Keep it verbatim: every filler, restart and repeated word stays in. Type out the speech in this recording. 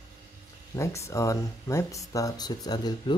Next on maps, tap switch until blue.